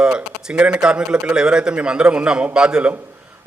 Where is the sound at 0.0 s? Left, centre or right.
Centre.